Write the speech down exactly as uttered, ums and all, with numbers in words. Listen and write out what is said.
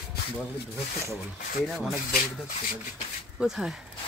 বরবটি ধরছে কেবল, এই না অনেক বরবটি ধরছে। কোথায়?